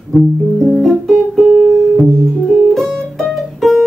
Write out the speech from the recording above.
(no speech)